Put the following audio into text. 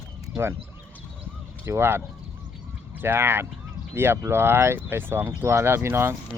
นวล จวด จาดเรียบร้อยไปสองตัวแล้วพี่น้อง